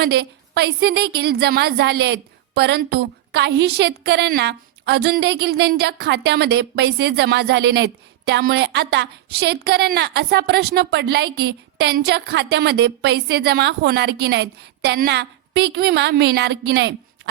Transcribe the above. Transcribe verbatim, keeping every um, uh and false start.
मध्ये पैसे देखील जमा झाले आहेत, परंतु काही शेतकऱ्यांना अजून देखील त्यांच्या खात्यामध्ये पैसे जमा झाले नाहीत. त्यामुळे आता शेतकऱ्यांना असा प्रश्न पडलाय की त्यांच्या खात्यामध्ये पैसे जमा होणार की नाहीत, त्यांना पीक विमा मिळणार की नाही.